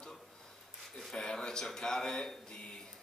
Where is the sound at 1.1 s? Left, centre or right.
Centre.